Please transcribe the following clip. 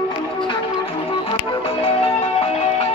(no speech)